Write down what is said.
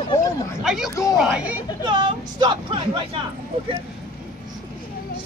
Oh my Are you crying? No. Stop crying right now. Okay.